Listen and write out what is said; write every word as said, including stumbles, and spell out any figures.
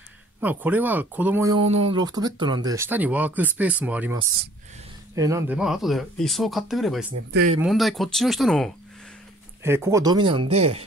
まあこれは子供用のロフトベッドなんで、下にワークスペースもあります。えー、なんで、まあ後で椅子を買ってくればいいですね。で、問題こっちの人の、えー、ここドミなんで、